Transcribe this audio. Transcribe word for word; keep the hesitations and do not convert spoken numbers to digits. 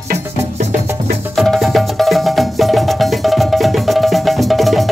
(no speech)